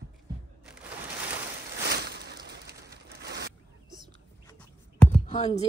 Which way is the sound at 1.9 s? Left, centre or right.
Right.